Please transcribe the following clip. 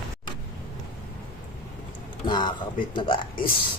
Nakakabit na guys.